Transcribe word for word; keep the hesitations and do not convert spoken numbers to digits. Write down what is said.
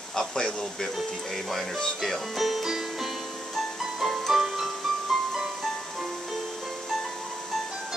I'll play a little bit with the A minor scale.